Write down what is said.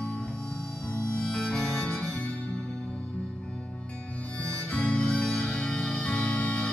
(no speech)